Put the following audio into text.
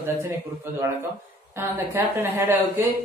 தட்சணை கொடுப்பது வழக்கம். அந்த கேப்டன் ஹேடாவுக்கு.